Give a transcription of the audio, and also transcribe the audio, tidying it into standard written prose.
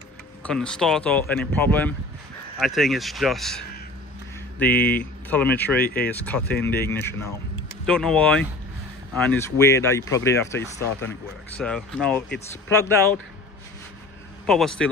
Couldn't start or any problem. I think it's just the telemetry is cutting the ignition out. Don't know why, and it's weird that you plug it in after it starts and it works. So now it's plugged out, power still.